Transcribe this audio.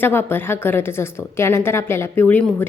वापर हा करतच असतो. त्यानंतर आपल्याला पिवळी मोहरी.